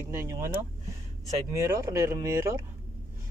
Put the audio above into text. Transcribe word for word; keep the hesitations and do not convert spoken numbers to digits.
Tignan yung ano, side mirror, rear mirror.